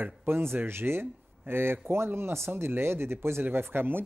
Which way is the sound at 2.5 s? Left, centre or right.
Right.